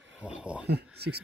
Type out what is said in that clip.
Oh. 6.